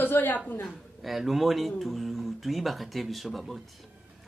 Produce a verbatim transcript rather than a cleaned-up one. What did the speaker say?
Tozoya kuna. Eh, lumoni tu- tuyibaka te biso baboti.